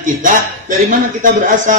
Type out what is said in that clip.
Kita dari mana kita berasal?